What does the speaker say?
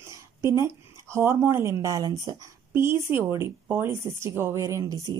പിന്നെ hormonal imbalance, PCOD, polycystic ovarian disease.